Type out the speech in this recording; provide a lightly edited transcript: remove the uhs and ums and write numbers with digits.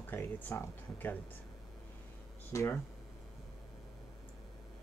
Okay, it's out. I got it. Here.